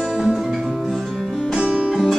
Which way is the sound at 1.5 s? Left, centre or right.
Right.